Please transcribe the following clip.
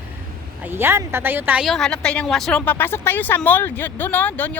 Ayan, tatayo tayo. Hanap tayo ng washroom. Papasok tayo sa mall. Doon, oh, doon.